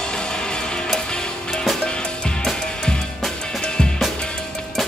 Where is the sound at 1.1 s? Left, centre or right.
Left.